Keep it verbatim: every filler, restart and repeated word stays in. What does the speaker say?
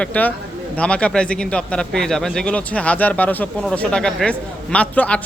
একটা ধামাকা প্রাইসে কিন্তু আপনারা পেয়ে যাবেন, যেগুলো হচ্ছে হাজার বারোশো পনেরোশো টাকার ড্রেস মাত্র আটশো।